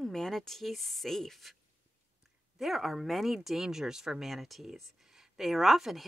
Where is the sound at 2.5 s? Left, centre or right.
Centre.